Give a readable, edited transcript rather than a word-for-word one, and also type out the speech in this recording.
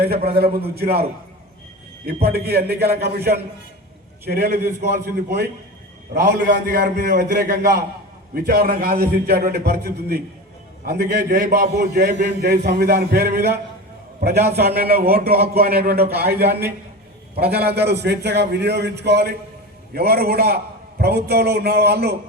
దేశ ప్రజల ముందు ఉంచినారు. ఇప్పటికీ ఎన్నికల కమిషన్ చర్యలు తీసుకోవాల్సింది పోయి రాహుల్ గాంధీ గారి మీద వ్యతిరేకంగా విచారణకు ఆదేశించేటువంటి పరిస్థితి ఉంది. అందుకే జై బాపు, జై భీమ్, జై సంవిధాన్ పేరు మీద ప్రజాస్వామ్యంలో ఓటు హక్కు అనేటువంటి ఒక ఆయుధాన్ని ప్రజలందరూ స్వేచ్ఛగా వినియోగించుకోవాలి. ఎవరు కూడా ప్రభుత్వంలో ఉన్న వాళ్ళు.